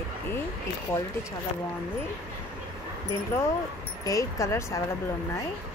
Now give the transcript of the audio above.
ఈ క్వాలిటీ చాలా బాగుంది. దీంట్లో 8 కలర్స్ అవైలబుల్ ఉన్నాయి.